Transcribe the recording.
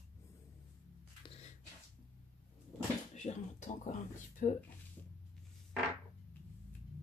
Je vais remonter encore un petit peu.